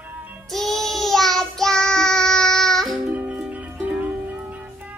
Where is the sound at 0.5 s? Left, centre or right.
Centre.